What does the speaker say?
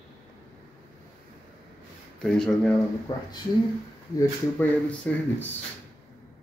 Tem janela no quartinho e aqui o banheiro de serviço.